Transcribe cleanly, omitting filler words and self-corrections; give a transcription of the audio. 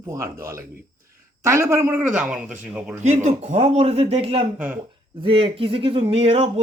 উপহার দেওয়া লাগবে, তাহলে পরে মনে করে যে আমার মতো সিংহ পুরুষ। কিন্তু খবরে যে দেখলাম যে কিছু কিছু মেয়েরাও।